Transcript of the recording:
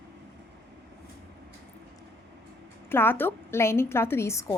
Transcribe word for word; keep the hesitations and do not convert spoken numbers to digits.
Cloth lining cloth తీసుకోవాలి.